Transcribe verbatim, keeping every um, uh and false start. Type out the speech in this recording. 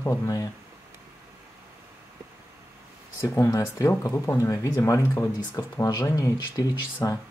Накладные. Секундная стрелка выполнена в виде маленького диска в положении четыре часа.